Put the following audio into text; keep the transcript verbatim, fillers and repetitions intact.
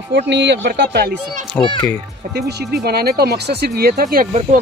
Fort नहीं है, अकबर का पैलेस है। ओके। फतेहपुर सीकरी बनाने का मकसद सिर्फ ये था कि अकबर को।